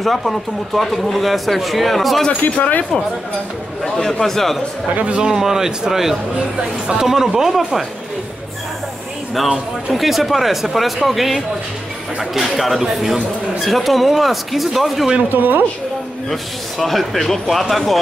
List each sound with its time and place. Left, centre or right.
0.0 s speech: centre
2.4 s speech: left
3.8 s a man's voice: centre
5.2 s a man's voice: centre
9.9 s speech: centre
15.2 s a woman's voice: right
16.3 s speech: centre